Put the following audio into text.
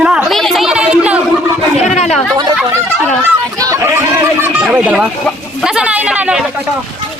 Uwi na sa inyo na yung itlog. Sino nanalo? Sino? Dalawa, dalawa. Nasaan na yung nanalo?